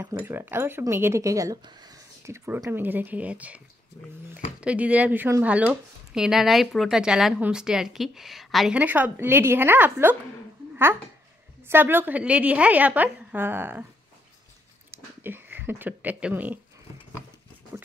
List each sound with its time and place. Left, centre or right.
0.0 s speech: centre
11.6 s speech: centre
14.9 s speech: centre
17.7 s a sound: centre